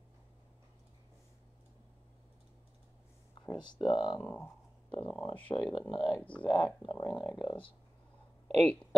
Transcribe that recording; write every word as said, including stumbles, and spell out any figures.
Chris um, doesn't want to show you the exact numbering. There it goes. Eight.